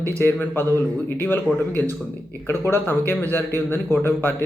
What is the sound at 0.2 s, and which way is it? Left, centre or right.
Speech, left.